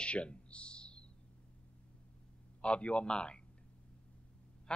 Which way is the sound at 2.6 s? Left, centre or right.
Left.